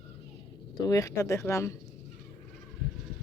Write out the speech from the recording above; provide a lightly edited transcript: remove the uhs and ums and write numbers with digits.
তো একটা দেখলাম।